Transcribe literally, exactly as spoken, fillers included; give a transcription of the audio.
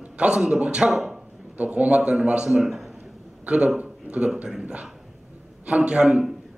가슴도 벅차고 또 고맙다는 말씀을 거듭 거듭 드립니다. 함께한.